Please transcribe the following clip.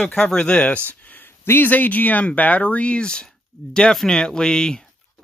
Cover this. These AGM batteries definitely